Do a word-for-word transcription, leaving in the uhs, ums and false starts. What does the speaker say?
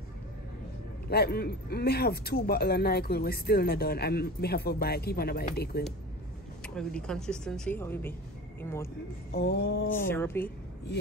Like, me have two bottles of NyQuil, we're still not done. And me have to buy, keep on buy DayQuil. Maybe the consistency, how you be? More oh. Syrupy?